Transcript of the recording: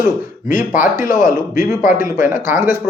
అసలు మీ పార్టీల వాళ్ళు బీబీ పార్టీల పైన కాంగ్రెస్.